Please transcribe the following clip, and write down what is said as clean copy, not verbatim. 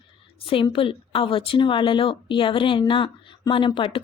Simple, ఆ వచ్చిన వాళ్ళలో ఎవరైనా మనం పట్టు.